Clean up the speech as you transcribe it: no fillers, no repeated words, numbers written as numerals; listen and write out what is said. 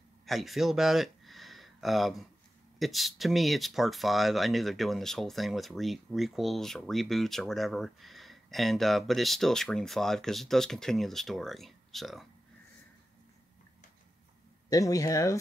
How you feel about it. It's, to me, it's part 5. I knew they're doing this whole thing with requels or reboots or whatever, and but it's still Scream 5 because it does continue the story. So then we have